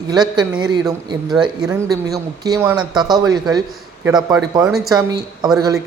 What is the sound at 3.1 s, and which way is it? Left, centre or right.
Speech, centre.